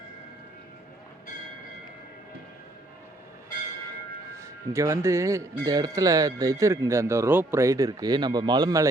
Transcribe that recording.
இங்கே வந்து இந்த இடத்துல இந்த இது இருக்குங்க, அந்த ரோப் ரைடு இருக்குது. நம்ம மலை மேலே.